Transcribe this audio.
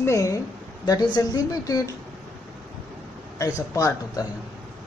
में that is a limited ऐसा part होता है।